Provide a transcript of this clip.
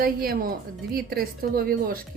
Даємо 2-3 столові ложки.